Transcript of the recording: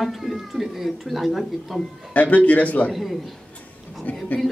Tout l'argent qui tombe. Un peu qui reste là. Et puis,